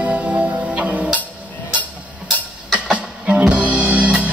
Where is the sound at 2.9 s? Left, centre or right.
Right.